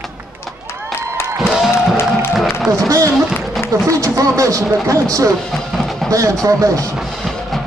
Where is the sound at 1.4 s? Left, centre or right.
Centre.